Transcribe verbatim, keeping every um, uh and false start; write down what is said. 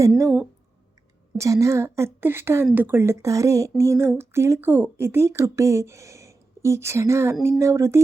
ಇದನ್ನು ಜನ ಅದೃಷ್ಟ ಅಂದುಕೊಳ್ಳುತ್ತಾರೆ. ನೀನು ತಿಳ್ಕೊ, ಇದೇ ಕೃಪೆ. ಈ ಕ್ಷಣ ನಿನ್ನ ಹೃದಯ.